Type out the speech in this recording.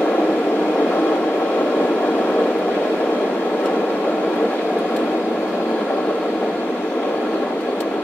(no speech)